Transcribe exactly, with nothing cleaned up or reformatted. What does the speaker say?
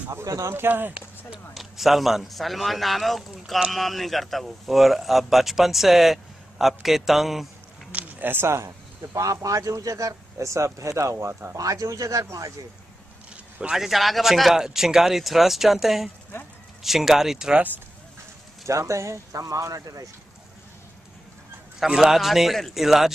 आपका नाम क्या है? सलमान। सलमान नाम है, वो काम वाम नहीं करता वो। और अब बचपन से आपके तंग ऐसा है? तो पाँच पाँच ऊंचे कर। ऐसा भेदा हुआ था। पाँच ऊंचे कर, पाँच पाँच चढ़ा के बता। चिंगा चिंगारी ट्रस्ट जानते हैं? चिंगारी ट्रस्ट जानते हैं? संभावना ट्रस्ट। इलाज नहीं, इलाज।